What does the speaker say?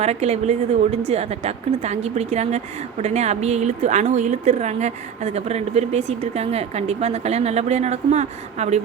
மரக்கிளை விழுகுது ஒடிஞ்சு, அதை டக்குன்னு தாங்கி பிடிக்கிறாங்க. உடனே அபியை இழுத்து அணுவை இழுத்துடுறாங்க. அதுக்கப்புறம் ரெண்டு பேரும் பேசிகிட்டு இருக்காங்க. கண்டிப்பாக அந்த கல்யாணம் நல்லபடியாக நடக்குமா அப்படி.